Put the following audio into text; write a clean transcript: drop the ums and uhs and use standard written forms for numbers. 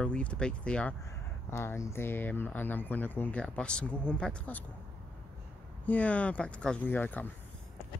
Leave the bike there, and I'm going to go and get a bus and go home back to Glasgow. Yeah, back to Glasgow, here I come.